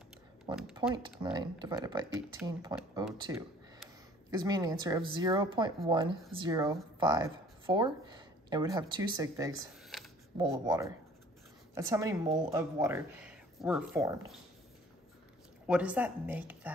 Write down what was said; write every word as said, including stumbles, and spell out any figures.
one point nine divided by eighteen point oh two gives me an answer of zero point one zero five four. It would have two sig figs mole of water. That's how many mole of water were formed. What does that make that?